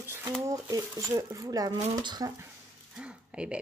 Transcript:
Tour et je vous la montre. Elle est belle.